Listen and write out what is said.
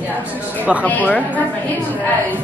Wacht even hoor.